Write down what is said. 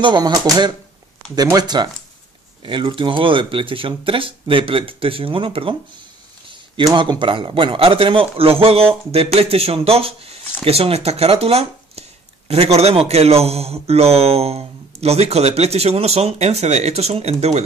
Vamos a coger de muestra el último juego de PlayStation 3, de PlayStation 1, perdón, y vamos a compararlo. Bueno, ahora tenemos los juegos de PlayStation 2, que son estas carátulas. Recordemos que los discos de PlayStation 1 son en CD, estos son en DVD.